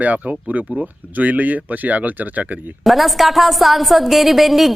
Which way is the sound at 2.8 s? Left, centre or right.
Centre.